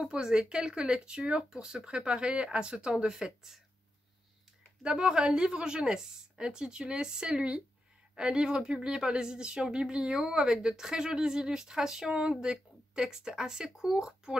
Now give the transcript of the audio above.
Proposer quelques lectures pour se préparer à ce temps de fête. D'abord, un livre jeunesse intitulé C'est lui, un livre publié par les éditions Biblio avec de très jolies illustrations, des textes assez courts pour